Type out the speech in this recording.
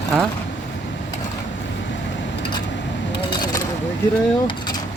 हाँ। देख ही रहे हो।